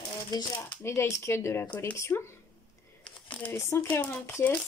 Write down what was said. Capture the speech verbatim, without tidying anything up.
Euh, déjà, les die cuts de la collection. Vous avez cent quarante pièces.